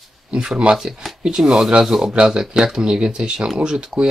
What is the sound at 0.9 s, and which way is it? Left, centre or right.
Speech, centre.